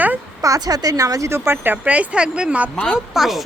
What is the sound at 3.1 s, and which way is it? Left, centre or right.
Speech, centre.